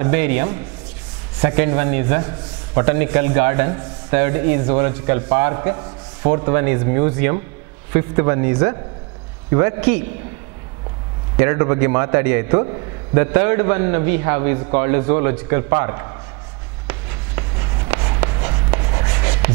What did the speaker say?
Herbarium, second one is a botanical garden, third is zoological park, fourth one is museum, fifth one is your key. ಎರಡರ ಬಗ್ಗೆ ಮಾತಾಡಿ ಆಯಿತು. The third one we have is called zoological park.